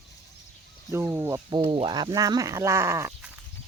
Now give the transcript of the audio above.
ดูอาปูอาบน้ำให้อาลา